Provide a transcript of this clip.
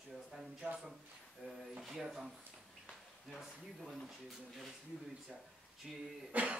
Останнім часом є там не розслідувані, чи не розслідуються, чи